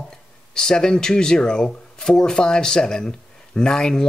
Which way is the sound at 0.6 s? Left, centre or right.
Centre.